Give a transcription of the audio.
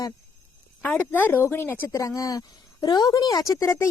அடுத்ததான் ரோகிணி நட்சத்திரங்க. ரோகிணி நட்சத்திரத்தை